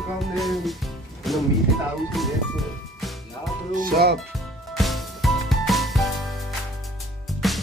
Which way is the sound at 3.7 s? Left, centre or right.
Right.